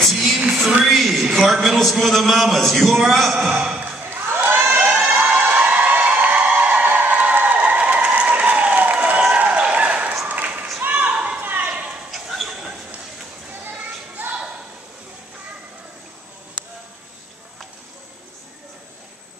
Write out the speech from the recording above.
Team 3, Clark Middle School, the Mamas, you are up.